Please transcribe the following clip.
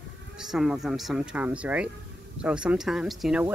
Some of them sometimes, right? So sometimes, you know what?